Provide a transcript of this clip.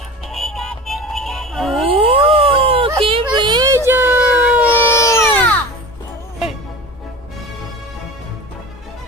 ¡Oh, qué bello!